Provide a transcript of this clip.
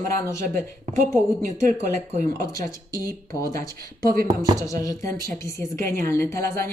Rano, żeby po południu tylko lekko ją odgrzać i podać. Powiem Wam szczerze, że ten przepis jest genialny. Ta lasagna